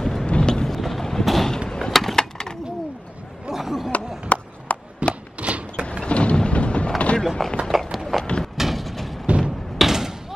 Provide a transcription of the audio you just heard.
Dribble.